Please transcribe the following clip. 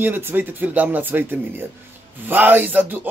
די צווייטע תפילה דאווענען א צווייטע מנין, ווייז אז דו.